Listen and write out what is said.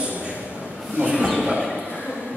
Nu spus.